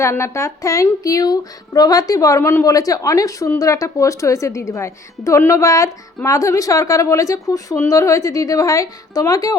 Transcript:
রান্নাটা, thank you. Prabhati Barman বলেছে অনেক সুন্দর একটা পোস্ট হয়েছে দিদিভাই, ধন্যবাদ। মাধবী সরকার বলেছে খুব সুন্দর হয়েছে দিদিভাই, তোমাকে।